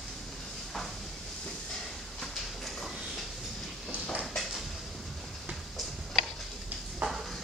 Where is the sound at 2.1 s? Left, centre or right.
Centre.